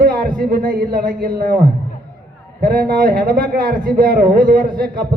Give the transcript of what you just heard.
RCBನ ಇಲ್ಲ ಅನ್ನಂಗಿಲ್ಲ ನಾವು. ಖರೆ ನಾವು ಹೆಣ್ಮಕ್ಳು RCB ಅವ್ರು ಹೋದ ವರ್ಷ ಕಪ್.